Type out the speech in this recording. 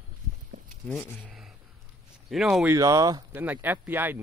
You know who we are. Then like FBI.